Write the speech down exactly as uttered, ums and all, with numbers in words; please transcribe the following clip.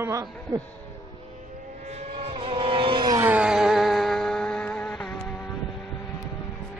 Ma.